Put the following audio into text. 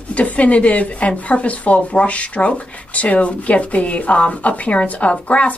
Definitive and purposeful brush stroke to get the appearance of grass.